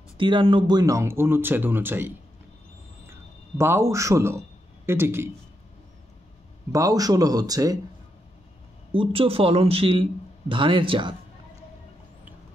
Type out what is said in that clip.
93 নং অনুচ্ছেদ অনুযায়ী। বাউ 16 এটি কি? বাউ 16 হচ্ছে উচ্চ ফলনশীল ধানের জাত।